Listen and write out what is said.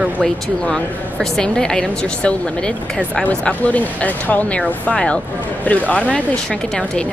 For way too long. For same day items, you're so limited because I was uploading a tall, narrow file, but it would automatically shrink it down to 8.5.